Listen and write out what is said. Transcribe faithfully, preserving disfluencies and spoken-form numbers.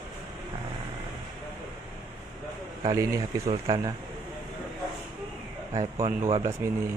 Nah, kali ini H P Sultan ya, iPhone dua belas mini.